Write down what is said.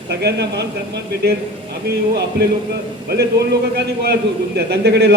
सगळ्यांना मान सन्मान भेटेल. आम्ही येऊ, आपले लोक भले दोन लोक का नाही गोळा होऊन द्या त्यांच्याकडे.